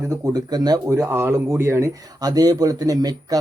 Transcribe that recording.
കൊടുക്കുന്ന ഒരു ആളും കൂടിയാണ്. അതേപോലെ തന്നെ മെക്ക.